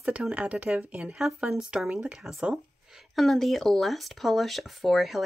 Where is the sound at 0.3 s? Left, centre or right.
Right.